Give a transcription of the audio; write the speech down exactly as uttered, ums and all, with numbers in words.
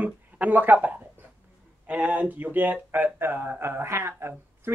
And look up at it. And you'll get a, a, a, hat, a